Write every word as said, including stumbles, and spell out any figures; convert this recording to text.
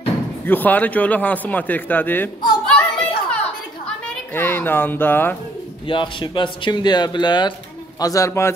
Yuxarı gölü hansı materikdədir? Amerika. Amerika. Amerika. Eyni anda. Yaxşı, bəs kim deyə bilər? Azərbaycan.